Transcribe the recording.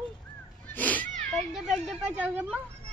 Pwede pa sa mo.